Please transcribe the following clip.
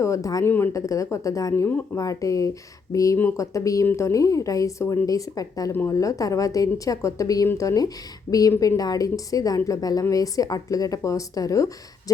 ధాన్యం ఉంటుంది కదా, కొత్త ధాన్యం, వాటి బియ్యము కొత్త బియ్యంతో రైస్ వండేసి పెట్టాలి మూలలో. తర్వాత ఏంచి ఆ కొత్త బియ్యంతోనే బియ్యం పిండి ఆడించి దాంట్లో బెల్లం వేసి అట్లు గట్ట పోస్తారు.